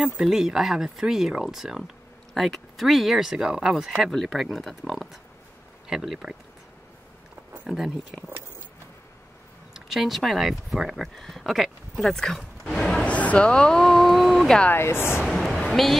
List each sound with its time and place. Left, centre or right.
0.0 s speech: centre
4.1 s speech: centre
5.9 s speech: centre
7.6 s speech: centre
9.8 s speech: centre
12.6 s a sound: centre
13.0 s speech: left; by 14.6 s centre
14.7 s speech: left
15.2 s a woman's voice: centre